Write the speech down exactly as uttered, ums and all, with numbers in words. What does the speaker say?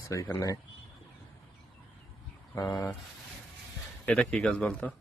এখানে। এটা কি গাছ বলতো?